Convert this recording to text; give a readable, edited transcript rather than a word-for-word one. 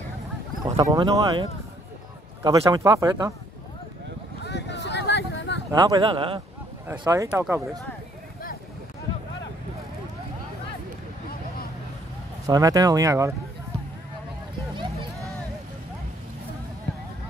Corta pelo menos não aí. O cabresto tá muito pra frente, não? Não, pois é não. É só ajeitar o cabresto. Só vai metendo linha agora.